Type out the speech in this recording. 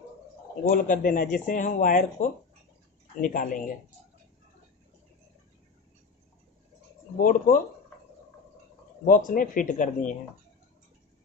गोल कर देना है, जिससे हम वायर को निकालेंगे। बोर्ड को बॉक्स में फिट कर दिए हैं।